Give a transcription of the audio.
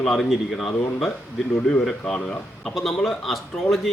അറിഞ്ഞിരിക്കണം. അതുകൊണ്ട് ഇതിന്റെ ഒടുവ് വരെ കാണുക. അപ്പം നമ്മൾ അസ്ട്രോളജി.